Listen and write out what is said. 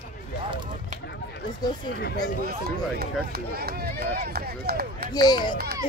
Let's go see if your brother doing something. Seems like catcher is a natural position. Yeah.